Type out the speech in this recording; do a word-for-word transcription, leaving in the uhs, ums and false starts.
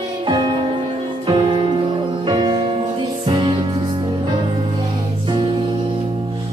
On dessine tout ce que l'on voudrait dire.